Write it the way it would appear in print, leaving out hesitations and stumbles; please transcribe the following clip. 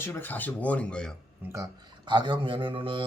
745원인 거예요. 그러니까 가격 면으로는.